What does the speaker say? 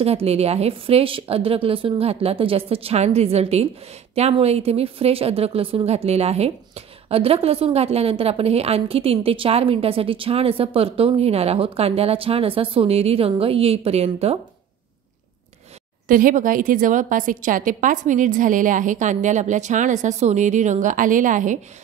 घातलेली आहे. फ्रेश अद्रक लसूण घातला तर जास्त छान रिझल्ट येईल, त्यामुळे इथे मी फ्रेश अद्रक लसूण घातलेला आहे. अद्रक लसूण घातल्यानंतर आपण हे आणखी 3 ते 4 मिनिटांसाठी छान असं परतवून घेणार आहोत, कांद्याला छान असा सोनेरी रंग येईपर्यंत. तर हे बघा, इथे जवळपास एक 4 ते 5 मिनिट झालेले आहे. कांद्याला आपला छान असा सोनेरी रंग आलेला आहे.